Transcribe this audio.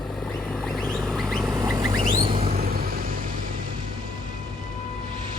(no speech)